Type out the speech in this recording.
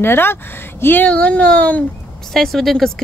General, e în, stai să vedem că scrie.